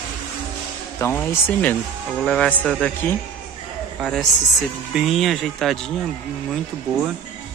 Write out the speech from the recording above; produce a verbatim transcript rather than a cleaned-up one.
Então é isso aí mesmo. Eu vou levar essa daqui. Parece ser bem ajeitadinha, muito boa.